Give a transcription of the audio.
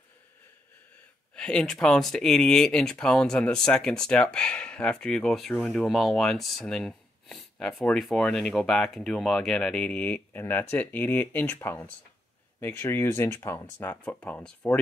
Inch pounds to 88 inch pounds on the second step after you go through and do them all once, and then at 44, and then you go back and do them all again at 88, and that's it, 88 inch pounds. Make sure you use inch pounds, not foot pounds.